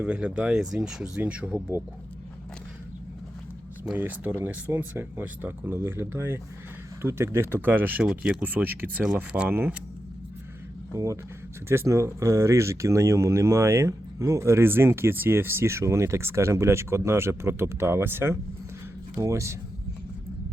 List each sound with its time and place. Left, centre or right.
0.0 s speech: centre
3.9 s speech: right
10.9 s speech: right